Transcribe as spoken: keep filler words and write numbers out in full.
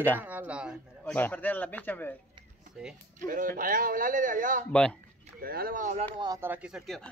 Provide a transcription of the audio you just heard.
Hay que perder la bicha, ve. Sí. Pero vayan a hablarle de allá. Bye. Que allá le van a hablar, no van a estar aquí cerquita.